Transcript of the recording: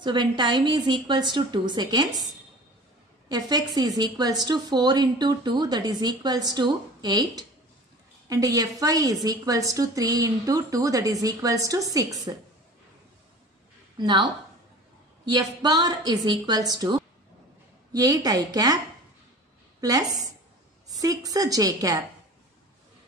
So when time is equals to 2 seconds, Fx is equals to 4 into 2, that is equals to 8, and Fy is equals to 3 into 2, that is equals to 6. Now F bar is equals to 8 I cap plus 6 j cap.